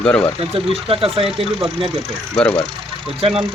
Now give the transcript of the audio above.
त्यांचं विष्ठा कसं आहे ते बी बघण्यात येतं. त्याच्यानंतर.